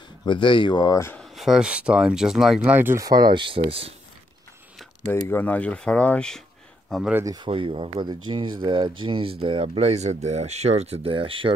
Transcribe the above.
But there you are. First time, just like Nigel Farage says. There you go, Nigel Farage. I'm ready for you. I've got the jeans there, jeans there, blazer there, shirt there, shirt.